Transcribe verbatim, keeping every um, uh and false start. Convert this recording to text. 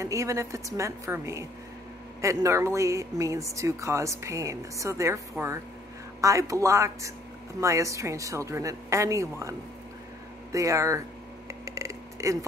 And even if it's meant for me, it normally means to cause pain. So therefore, I blocked my estranged children and anyone they are involved.